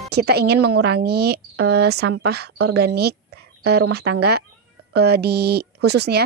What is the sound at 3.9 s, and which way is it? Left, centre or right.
Speech, right.